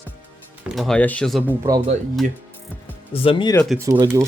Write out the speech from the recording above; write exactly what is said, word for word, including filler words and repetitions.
Ага, я ще забув, правда, її заміряти, цю радіостанцію.